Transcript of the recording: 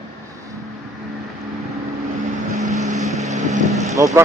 Но.